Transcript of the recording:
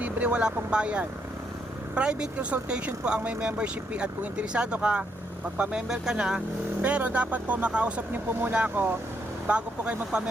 Libre, wala pong bayad. Private consultation po ang may membership fee at kung interesado ka, magpa-member ka na. Pero dapat po makausap niyo po muna ako bago po kayo magpa